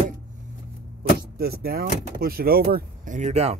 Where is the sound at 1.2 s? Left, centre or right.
Right.